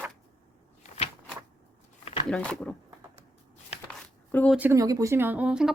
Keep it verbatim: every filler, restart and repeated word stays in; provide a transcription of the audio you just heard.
이런 식으로. 그리고 지금 여기 보시면 어, 생각.